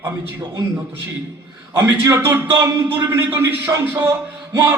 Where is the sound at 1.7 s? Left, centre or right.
Right.